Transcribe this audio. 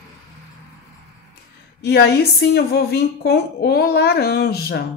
E aí sim eu vou vir com o laranja.